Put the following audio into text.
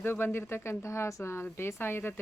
ಇದು ಬಂದಿರತಕ್ಕಂತಹ ಬೇಸಾಯದ.